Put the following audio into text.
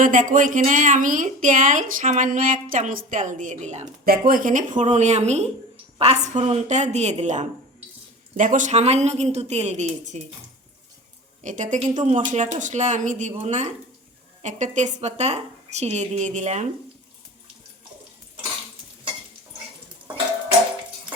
দেখো এখানে আমি তেল সামান্য 1 চামচ তেল দিয়ে দিলাম। দেখো এখানে ফোড়নে আমি 5 ফোড়নটা দিয়ে দিলাম। দেখো সামান্য কিন্তু তেল দিয়েছি, এটাতে কিন্তু মশলা টশলা আমি দিব না। একটা তেজপাতা ছিঁড়ে দিয়ে দিলাম।